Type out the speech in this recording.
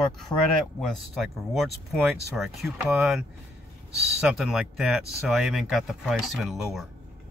Credit with like rewards points or a coupon, something like that. So I even got the price even lower.